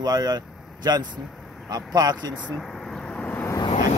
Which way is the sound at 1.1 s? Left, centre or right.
Centre.